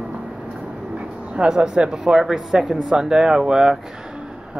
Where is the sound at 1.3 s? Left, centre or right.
Centre.